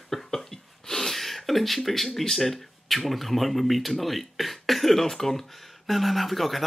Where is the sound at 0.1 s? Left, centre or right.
Centre.